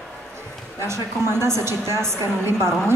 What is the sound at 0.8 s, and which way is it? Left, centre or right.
A woman's voice, right.